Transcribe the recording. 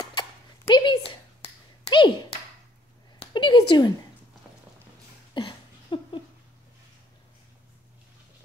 Babies! Hey! What are you guys doing?